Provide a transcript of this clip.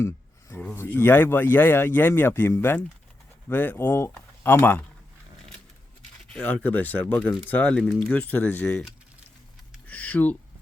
Olur hocam. Yaya yem yapayım ben ve o ama arkadaşlar bakın Salim'in göstereceği şu.